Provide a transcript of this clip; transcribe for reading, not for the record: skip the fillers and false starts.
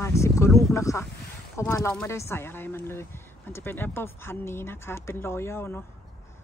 มาณ10กว่าลูกนะคะ เพราะว่าเราไม่ได้ใส่อะไรมันเลย มันจะเป็นแอปเปิลพันธุ์นี้นะคะ เป็น Royal เนาะ